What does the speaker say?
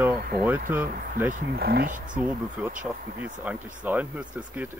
Heute Flächen nicht so bewirtschaften, wie es eigentlich sein müsste. Es geht